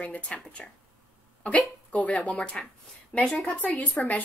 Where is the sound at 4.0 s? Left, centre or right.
Left.